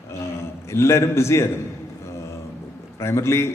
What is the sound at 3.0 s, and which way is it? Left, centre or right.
Speech, left.